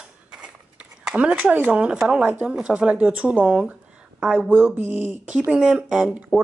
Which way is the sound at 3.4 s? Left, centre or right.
Centre.